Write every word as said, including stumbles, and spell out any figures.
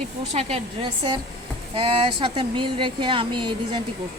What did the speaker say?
পোশাকের ড্রেসের সাথে মিল রেখে আমি এই ডিজাইনটি করছি।